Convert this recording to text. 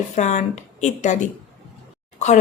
Front ইত্যাদি।